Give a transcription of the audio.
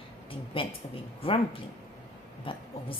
They went away grumbling, but